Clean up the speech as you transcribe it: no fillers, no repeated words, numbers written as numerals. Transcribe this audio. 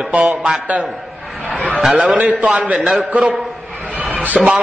ពបាត់ទៅ។ ឥឡូវនេះតន់វានៅគ្រប់ស្បង់។